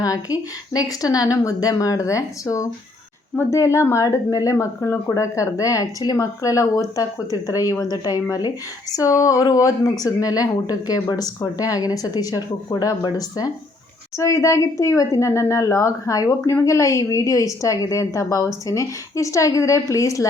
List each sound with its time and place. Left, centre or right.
0.0 s speech: left
14.2 s speech: left